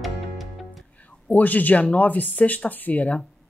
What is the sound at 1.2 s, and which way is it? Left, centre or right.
Speech, left.